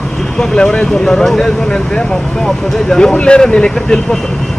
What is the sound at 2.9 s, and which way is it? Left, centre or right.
Speech, centre.